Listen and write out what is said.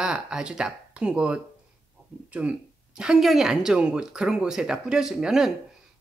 아주 나쁜 곳, 좀 환경이 안 좋은 곳, 그런 곳에다 뿌려주면은